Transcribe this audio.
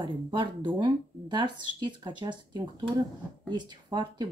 Bordeaux, dar să știți că această tinctură este foarte